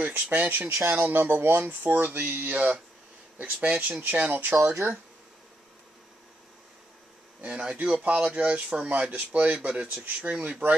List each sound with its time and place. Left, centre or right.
0.0 s speech: right
0.5 s speech: right
2.4 s speech: right
4.4 s speech: right
7.4 s speech: right
8.8 s speech: right